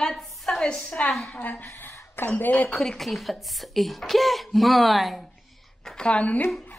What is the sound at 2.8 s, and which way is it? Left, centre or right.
A woman's voice, centre.